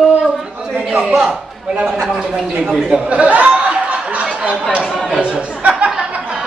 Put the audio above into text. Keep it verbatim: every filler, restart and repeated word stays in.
Wala pa namang limang libo ito. five thousand pesos.